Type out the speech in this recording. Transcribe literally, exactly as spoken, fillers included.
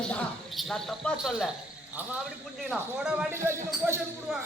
நான் தப்பா சொல்ல, அவன் அப்படி புரிஞ்சுக்கலாம். போட வண்டியில் வச்சு போஷன் போடுவான்.